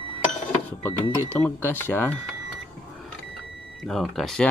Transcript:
So pag hindi ito magkasya, oh, kasya.